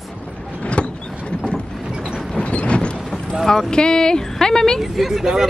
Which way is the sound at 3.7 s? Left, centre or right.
Left.